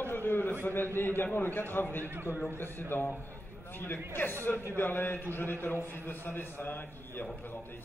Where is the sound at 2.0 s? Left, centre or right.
Right.